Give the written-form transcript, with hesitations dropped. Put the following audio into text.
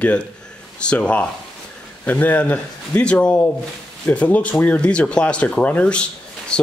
Get so hot. And then these are all, if it looks weird, these are plastic runners. So